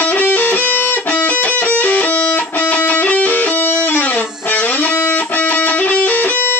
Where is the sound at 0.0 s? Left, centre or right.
Left.